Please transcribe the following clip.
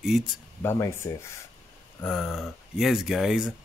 it by myself. Yes, guys.